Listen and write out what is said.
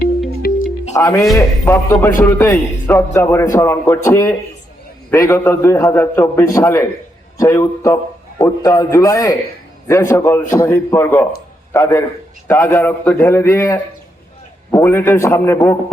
আমি বক্তব্যের শুরুতেই শ্রদ্ধা ভরে স্মরণ করছি বিগত 2024 সালের সেই উত্তাল জুলাইয়ে যে সকল শহীদ বর্গ তাদের তাজা রক্ত ঢেলে দিয়ে বুলেটের সামনে বুক।